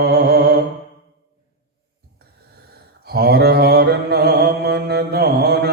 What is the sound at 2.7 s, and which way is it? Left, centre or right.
Mantra, right.